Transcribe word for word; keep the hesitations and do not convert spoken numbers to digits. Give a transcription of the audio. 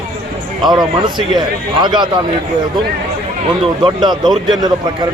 ಅವರ ಮನಸ್ಸಿಗೆ ಆಘಾತ ನೀಡಿರೋದು ಒಂದು ದೊಡ್ಡ ದೌರ್ಜನ್ಯದ ಪ್ರಕರಣ.